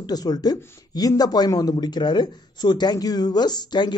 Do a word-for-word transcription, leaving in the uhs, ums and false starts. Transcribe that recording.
சொல்லிட்டு இந்த போயமை வந்து முடிக்கிறாரு. So thank you viewers, thank you.